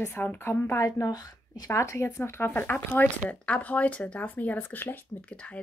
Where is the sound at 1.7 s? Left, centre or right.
Left.